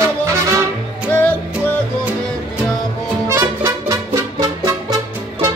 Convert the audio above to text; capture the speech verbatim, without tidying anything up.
Provoca el fuego de mi amor.